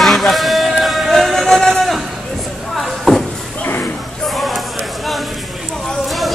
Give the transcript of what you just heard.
Ain't wrestling. No.